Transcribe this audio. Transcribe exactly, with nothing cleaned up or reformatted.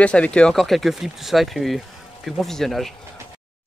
Laisse avec euh, encore quelques flips, tout ça, et puis, puis bon visionnage.